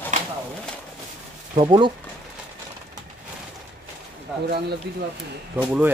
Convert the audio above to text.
20? Kurang lebih 20. 20 ya.